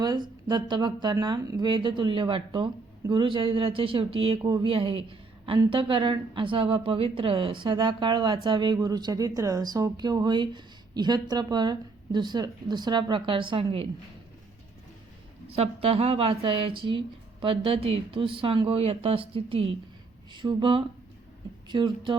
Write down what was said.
दत्तभक्तांना वेदतुल्य वाटतो. गुरुचरित्राच्या शेवटी एक ओवी आहे. अंतःकरण असावा पवित्र, सदाकाळ वाचावे गुरुचरित्र, सौख्य होय इहत्र पर. दुसरा प्रकार सांगेन. सप्ताह वाचायाची पद्धती तूच सांगो यथास्थिती. शुभ.